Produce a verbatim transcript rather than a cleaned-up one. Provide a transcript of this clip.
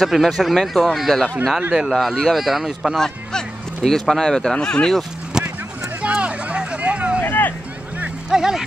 El primer segmento de la final de la Liga Veterano Hispana, Liga Hispana de Veteranos Unidos.